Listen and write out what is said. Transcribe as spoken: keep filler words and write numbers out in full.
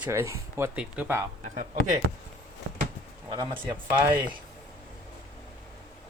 ฉยๆว่าติดหรือเปล่านะครับ โอเค เรามาเสียบไฟ